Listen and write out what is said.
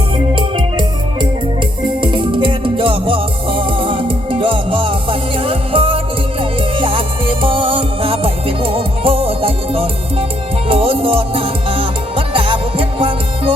แค้นจอคอ จอคอปัญญาพอดีไกล อยากสิมองหาไปเป็นโฮมโพใจตน โลตนนามันด่าผู้เพชรความโ